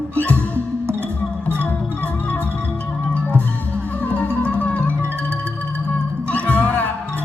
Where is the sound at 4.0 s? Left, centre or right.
Left.